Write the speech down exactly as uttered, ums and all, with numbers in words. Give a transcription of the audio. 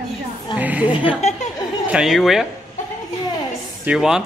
Can you wear? Yes. Do you want?